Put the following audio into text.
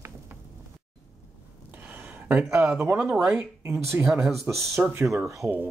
All right, the one on the right, you can see how it has the circular hole.